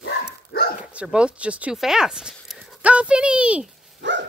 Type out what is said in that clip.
You guys are both just too fast. Go, Finny!